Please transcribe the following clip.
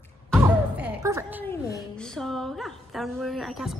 Oh, perfect. Perfect. Timing. So yeah, then we, I guess.